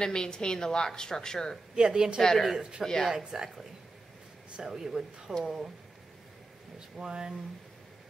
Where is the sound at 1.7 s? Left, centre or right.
Centre.